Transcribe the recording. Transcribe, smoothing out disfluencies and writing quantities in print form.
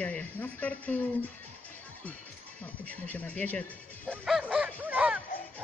Je na startu a už můžeme běžet.